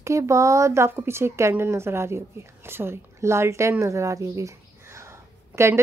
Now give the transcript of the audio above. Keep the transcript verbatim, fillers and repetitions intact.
के बाद आपको पीछे एक कैंडल नज़र आ रही होगी, सॉरी लालटेन नज़र आ रही होगी। कैंडल।